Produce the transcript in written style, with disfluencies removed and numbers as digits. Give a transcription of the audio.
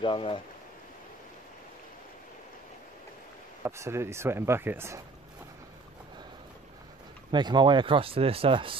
Down there. Absolutely sweating buckets. Making my way across to this